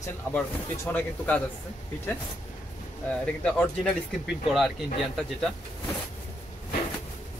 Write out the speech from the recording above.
আবার পিছনে কিন্তু কাজ আছে পিঠে। এটা কিন্তু original screen print করা আর কি, ইন্ডিয়ানটা যেটা।